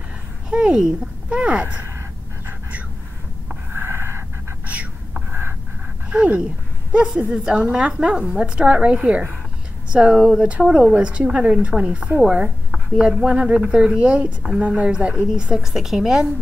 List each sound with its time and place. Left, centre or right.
0.5 s speech: centre
3.7 s a sound: right
6.0 s a woman's voice: right; by 16.3 s centre